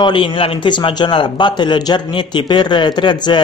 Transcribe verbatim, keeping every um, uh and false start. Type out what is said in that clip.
Nella ventesima giornata batte il Giardinetti per tre a zero.